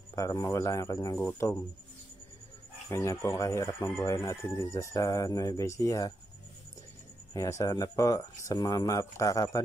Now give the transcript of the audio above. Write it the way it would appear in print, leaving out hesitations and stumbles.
Para mawala yung kanyang gutom. Ganyan po ang kahirap ng buhay natin dito sa Nueva Ecija. Kaya sana po sa mga makakapanood.